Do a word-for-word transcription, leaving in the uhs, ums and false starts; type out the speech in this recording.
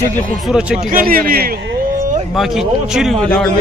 चक्की खूबसूरत चक्की के अंदर है, बाकी चिरी।